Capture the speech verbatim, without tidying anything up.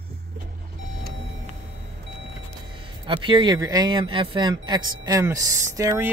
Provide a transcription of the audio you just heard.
Up here you have your A M, F M, X M stereo.